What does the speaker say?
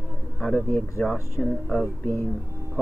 Out of the exhaustion of being